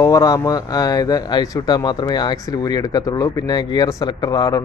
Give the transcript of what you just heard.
Over arm ഇത് അഴിച്ചുവിട്ടാൽ മാത്രമേ axle ഊരിയെടുക്കത്തുള്ളൂ. പിന്നെ ഗിയർ സെലക്ടർ റാഡ്.